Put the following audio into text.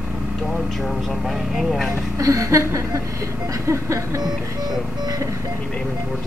Dog germs on my hand. Okay, so keep aiming towards